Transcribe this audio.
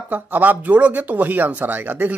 आपका। अब आप जोड़ोगे तो वही आंसर आएगा। देख।